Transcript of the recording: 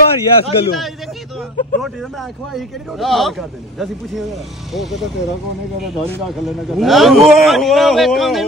ماری ایس گلوں۔ روٹی تے میں کھوائی، کیہڑی روٹی دی گل کردے نیں؟ اسی پچھیے ذرا۔ اوہ کہندا تیرا کوئی نہیں، کہندا داڑھی رکھ لینا۔ اوئے ہوئے ہوئے۔